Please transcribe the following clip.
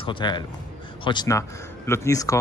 Hotelu. Choć na lotnisko.